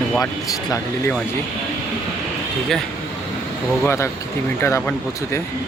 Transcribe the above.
वाट लागलेली आहे माझी. ठीक आहे, बघू आता किती मिनटात आपण पोचू ते.